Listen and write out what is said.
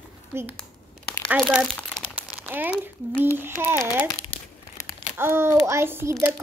I got, and we have, oh, I see the